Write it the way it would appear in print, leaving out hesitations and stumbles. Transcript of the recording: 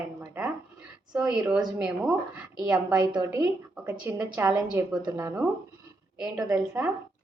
అనమాట. సో ఈరోజు మేము ఈ అబ్బాయితోటి ఒక చిన్న ఛాలెంజ్ అయిపోతున్నాను. ఏంటో తెలుసా?